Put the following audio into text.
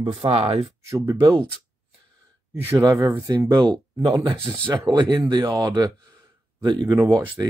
5 should be built. You should have everything built, not necessarily in the order that you're going to watch the.